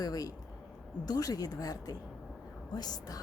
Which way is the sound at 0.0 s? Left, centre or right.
Left.